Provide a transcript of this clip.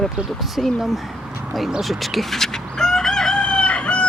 Reprodukcyjną. No i nożyczki.